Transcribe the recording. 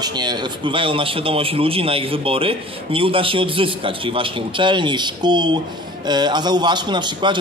Właśnie wpływają na świadomość ludzi, na ich wybory, nie uda się odzyskać, czyli właśnie uczelni, szkół. A zauważmy na przykład, że